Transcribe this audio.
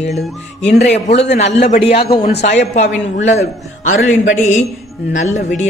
இன்றைய பொழுது நல்லபடியாக உன் சாய்பாபாவின் உள்ள அருளின்படி நல்ல விடிய.